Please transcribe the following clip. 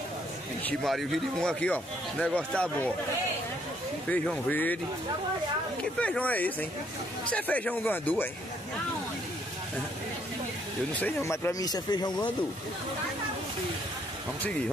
Vixe Maria, o girimum aqui, ó. O negócio tá bom, ó. Feijão verde. Que feijão é esse, hein? Isso é feijão gandu, hein? Eu não sei não, mas pra mim isso é feijão gandu. Vamos seguir.